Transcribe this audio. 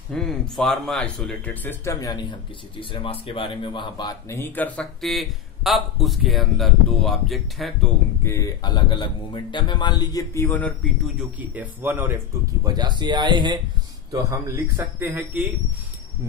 Form isolated system, यानी हम किसी तीसरे मास के बारे में वहां बात नहीं कर सकते। अब उसके अंदर दो ऑब्जेक्ट हैं तो उनके अलग अलग मोमेंटम है, मान लीजिए P1 और P2, जो कि F1 और F2 की वजह से आए हैं। तो हम लिख सकते हैं कि